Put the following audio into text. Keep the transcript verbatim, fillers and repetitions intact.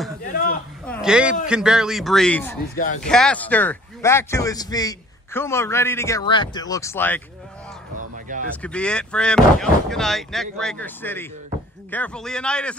Gabe can barely breathe. These guys. Caster back to his feet. Kuma ready to get wrecked, it looks like. Oh my God. This could be it for him. Yep, good night. Neckbreaker City. Careful, Leonidas.